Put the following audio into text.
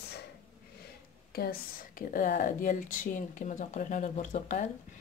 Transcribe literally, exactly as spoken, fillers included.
كاس ديال التشين كما تنقولوا حنا ولا البرتقال.